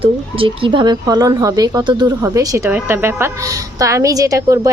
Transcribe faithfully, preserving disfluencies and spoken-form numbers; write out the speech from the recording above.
যে কিভাবে ফলন হবে, কত দূর হবে, সেটাও একটা ব্যাপার। তো আমি যেটা করব।